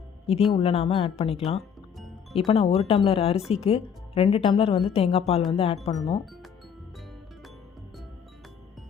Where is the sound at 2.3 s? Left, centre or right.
Left.